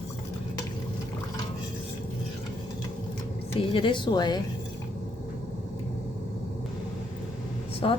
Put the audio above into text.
สีจะได้สวย ซอส